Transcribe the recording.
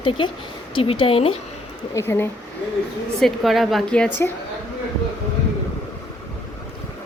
থেকে টিভিটা এনে এখানে সেট করা বাকি আছে।